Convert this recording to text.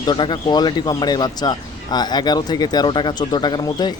টাকা। কোয়ালিটি কোম্পানির বাচ্চা 11 থেকে 13 টাকা, 14 টাকার মধ্যে।